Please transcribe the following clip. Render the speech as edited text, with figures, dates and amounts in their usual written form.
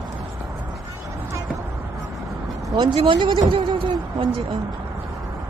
먼지, 먼지, 먼지, 먼지, 먼지, 먼지, 먼지, 응.